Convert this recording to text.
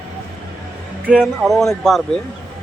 Train আরও অনেক বাড়বে।